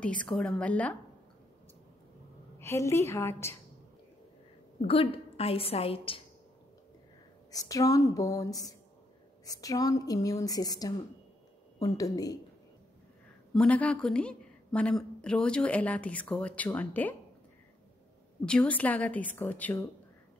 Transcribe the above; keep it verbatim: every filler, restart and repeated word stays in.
తీసుకోవడం వల్ల healthy heart, good eyesight, strong bones, strong immune system ఉంటుంది. మునగాకుని మనం రోజు ఎలా తీసుకోవచ్చు అంటే జ్యూస్ లాగా తీసుకోవచ్చు.